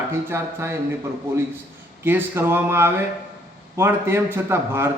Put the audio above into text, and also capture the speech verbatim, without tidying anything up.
લાઠીચાર્જ થાય, એમની પર પોલીસ કેસ કરવામાં આવે, પણ તેમ છતાં ભારત.